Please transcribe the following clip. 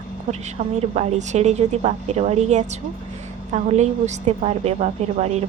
করে স্বামীর বাড়ি ছেড়ে যদি বাপের বাড়ি গেছো, তাহলেই বুঝতে পারবে বাপের বাড়ির।